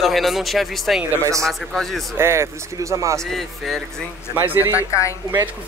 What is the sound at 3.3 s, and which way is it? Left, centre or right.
Speech, centre.